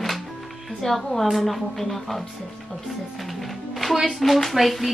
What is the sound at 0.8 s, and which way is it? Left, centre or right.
Speech, left.